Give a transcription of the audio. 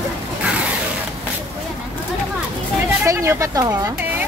Sa inyo pa to, ho?